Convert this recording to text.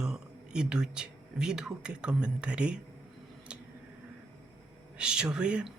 Ідуть відгуки, коментарі, що ви